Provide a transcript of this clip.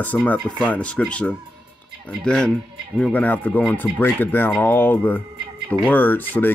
So I'm gonna have to find the scripture, and then we're gonna have to go into break it down all the words so they